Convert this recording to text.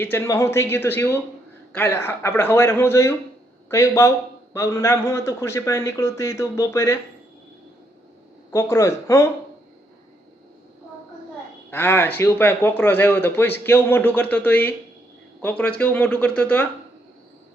કિચનમાં શું થઈ ગયું હતું શિવું? કાલે આપણે સવારે શું જોયું? કયું બાવ? બાવનું નામ શું હતું? ખુરશી પાસે નીકળ્યું હતું એ તું બપોરે? કોકરોચ. હું? હા, શિવ પાસે કોકરોચ આવ્યો હતો. પૂછ, કેવું મોઢું કરતો હતો એ કોકરોચ? કેવું મોઢું કરતો હતો?